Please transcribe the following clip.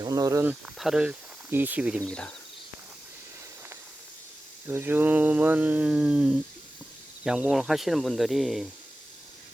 오늘은 8월 20일입니다. 요즘은 양봉을 하시는 분들이